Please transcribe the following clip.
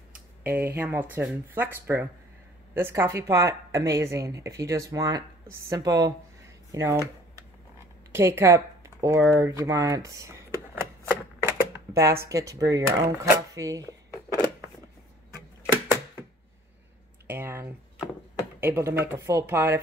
A Hamilton FlexBrew. This coffee pot, amazing. If you just want simple, you know, K-cup, or you want basket to brew your own coffee, and able to make a full pot.